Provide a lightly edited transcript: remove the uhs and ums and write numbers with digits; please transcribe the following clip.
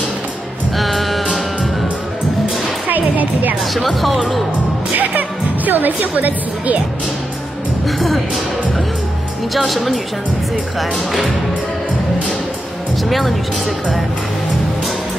猜一下现在几点了？什么套路？是我们幸福的起点。你知道什么女生最可爱吗？什么样的女生最可爱吗？